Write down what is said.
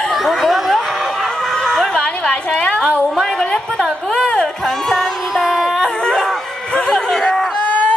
뭐라고요? 물 많이 마셔요? 아, 오마이걸 예쁘다고? 감사합니다.